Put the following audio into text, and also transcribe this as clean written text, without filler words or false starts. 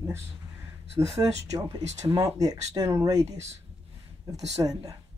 So the first job is to mark the external radius of the cylinder.